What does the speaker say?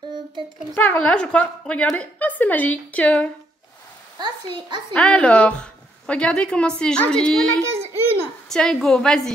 Peut-être comme ça. Par là, je crois. Regardez. Oh, c'est magique. Ah, c'est Alors, regardez comment c'est joli. Ah, j'ai trouvé la case 1. Tiens, Hugo, vas-y.